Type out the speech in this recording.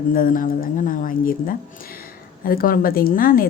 இருந்ததுனால தாங்க நான் வாங்கியிருந்தேன். அதுக்கப்புறம் பார்த்திங்கன்னா.